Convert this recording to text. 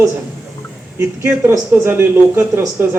झाले, इतके त्रस्त झाले, लोक त्रस्त झाले.